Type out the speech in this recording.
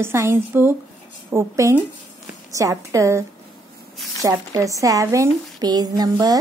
Science book, open chapter 7, page number.